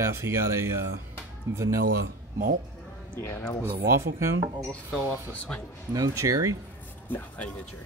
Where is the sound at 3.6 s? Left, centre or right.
Right.